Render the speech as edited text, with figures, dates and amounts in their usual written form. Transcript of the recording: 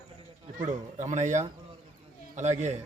ఇప్పుడు రమణయ్య, అలాగే.